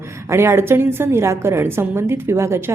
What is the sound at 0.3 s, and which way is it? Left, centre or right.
A woman's voice, right.